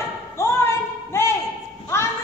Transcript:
Lauren Maines.